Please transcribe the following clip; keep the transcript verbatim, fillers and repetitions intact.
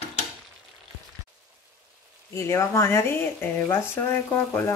Y le vamos a añadir el vaso de Coca-Cola.